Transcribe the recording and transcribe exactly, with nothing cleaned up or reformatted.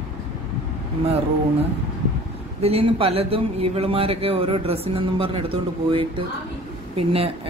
Maroon. ഇതിൽ നിന്ന് പലതും ഇവളുമാരൊക്കെ ഓരോ ഡ്രസ്സിനെന്നും പറഞ്ഞ് എടുത്തുകൊണ്ട് പോയിട്ട് പിന്നെ.